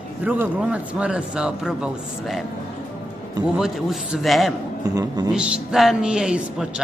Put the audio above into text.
Drugo, glumac mora da se oproba u svemu. Uvod, u svemu. Ništa nije ispod.